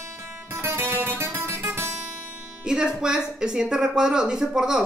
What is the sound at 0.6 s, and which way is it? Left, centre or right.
Guitar, right.